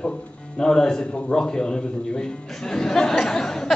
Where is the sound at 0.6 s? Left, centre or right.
Centre.